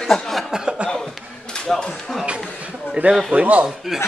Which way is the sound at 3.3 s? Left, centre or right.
Right.